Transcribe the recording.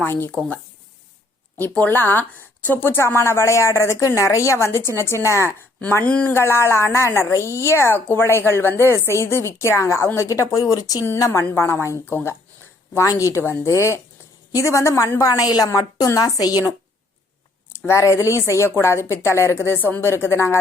வாங்கிக்கோங்க. இப்போல்லாம் சொப்பு சாமான விளையாடுறதுக்கு நிறைய வந்து சின்ன சின்ன மண்களாலான நிறைய குவளைகள் வந்து செய்து விற்கிறாங்க. அவங்க கிட்ட போய் ஒரு சின்ன மண்பானை வாங்கிக்கோங்க. வாங்கிட்டு வந்து இது வந்து மண்பானையில் மட்டும்தான் செய்யணும், வேற எதுலேயும் செய்யக்கூடாது. பித்தளை இருக்குது, சொம்பு இருக்குது, நாங்கள்.